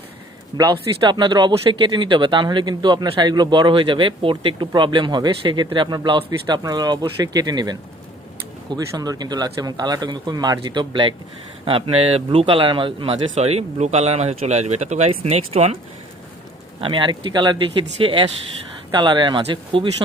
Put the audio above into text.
Blouse পিসটা আপনাদের অবশ্যই কেটে নিতে হবে, তা নাহলে কিন্তু আপনার শাড়িগুলো বড় হয়ে যাবে, পরতে একটু প্রবলেম হবে। সেক্ষেত্রে আপনার ব্লাউজ পিসটা আপনারা অবশ্যই কেটে নেবেন। খুবই সুন্দর কিন্তু লাগছে এবং কালারটা কিন্তু খুবই মার্জিত, ব্ল্যাক আপনার ব্লু কালারের মাঝে, সরি ব্লু কালারের মাঝে চলে আসবে এটা। তো guys next one আমি আরেকটি কালার দেখিয়ে দিচ্ছি, অ্যাশ কালারের মাঝে, খুবই সুন্দর।